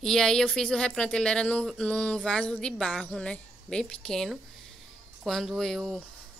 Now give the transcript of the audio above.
E aí eu fiz o replante, ele era num vaso de barro, né? Bem pequeno. Quando eu